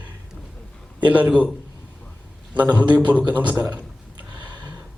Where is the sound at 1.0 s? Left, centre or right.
Right.